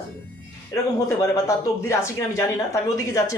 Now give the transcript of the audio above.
এরকম হতে পারে, বা তার তকদির আছে কিনা আমি জানি না, তা আমি ওদিকে যাচ্ছি।